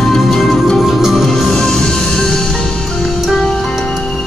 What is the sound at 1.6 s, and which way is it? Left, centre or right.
Music, centre.